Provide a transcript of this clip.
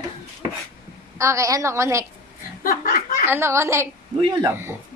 Okay, ano connect? Ano connect? Luya lang po.